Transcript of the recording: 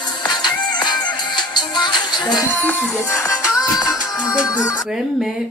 D'habitude, je viens avec de crème, mais